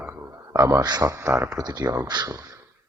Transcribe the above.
আমার সত্তার প্রতিটি অংশ।